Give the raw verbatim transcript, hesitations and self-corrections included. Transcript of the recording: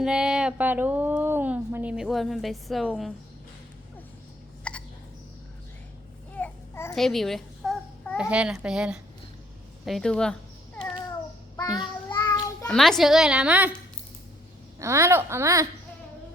แล้วป้าลุงมันนี่ไม่อ้วนมันไปส่ง เทบิวเลย ไปแทนนะไปแทนนะ ไปตู้ป่ะ นี่ เอามาเชื่อเอ้ยนะเอามา เอามาลูกเอามา